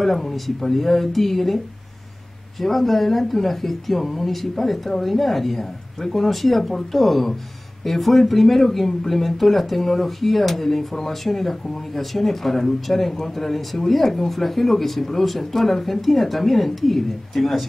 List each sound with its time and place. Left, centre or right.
0.0 s speech: centre
2.6 s speech: centre